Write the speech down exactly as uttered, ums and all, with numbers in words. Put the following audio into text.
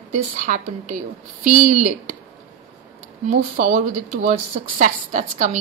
This happen to you. Feel it. Move forward with it towards success that's coming.